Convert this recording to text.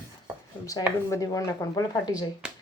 આમ સાઈડ બધી વણ નાખવાનું, ભલે ફાટી જાય.